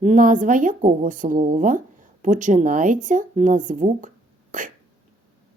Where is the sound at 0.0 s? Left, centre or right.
Right.